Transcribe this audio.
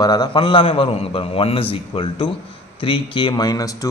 வராதா? பண்ணலாமே, வரும். இங்கே பாருங்கள், 1 is equal to 3k minus 2.